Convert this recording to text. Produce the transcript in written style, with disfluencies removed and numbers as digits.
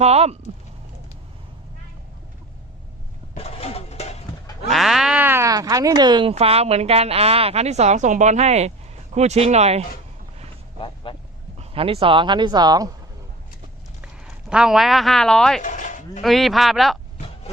พร้อม ครั้งที่หนึ่งฟาวเหมือนกันครั้งที่สองส่งบอลให้คู่ชิงหน่อย ครั้งที่สองครั้งที่สอง ท่องไว้500มีพาไปแล้ว